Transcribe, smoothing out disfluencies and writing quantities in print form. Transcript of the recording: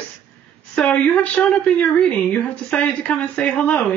So you have shown up in your reading. You have decided to come and say hello.